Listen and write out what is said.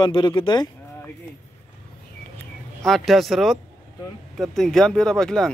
Berikutnya Nah, iki. Ada serut. Betul. Ketinggian pira, Pak Gilang?